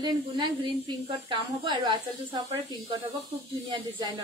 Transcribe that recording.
গুণা গ্ৰীণ পিংকত কাম হ'ব আৰু আঁচলটো চাব পাৰে, পিংকত হ'ব, খুব ধুনীয়া ডিজাইনত।